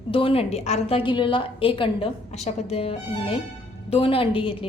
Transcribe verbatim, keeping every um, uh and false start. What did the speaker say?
दोन अंडी, अर्धा किलोला एक अंड अशा पद्धतीने दोन अंडी घेतली.